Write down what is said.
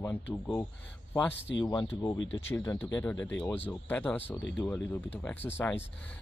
Want to go fast, you want to go with the children together, that they also pedal, so they do a little bit of exercise.